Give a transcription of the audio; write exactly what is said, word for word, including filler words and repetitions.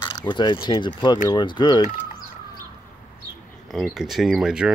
Once I change the plug and it runs good, I'm gonna continue my journey.